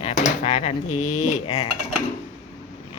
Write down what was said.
ปิดฝาทันที